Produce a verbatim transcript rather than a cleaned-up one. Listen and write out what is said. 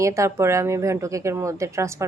তারপরে আমি ভেন্টো কেকের মধ্যে ট্রান্সফার।